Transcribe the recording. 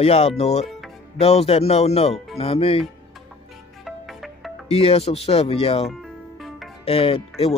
Y'all know it. Those that know, know. Know what I mean? ES07, y'all. And it was.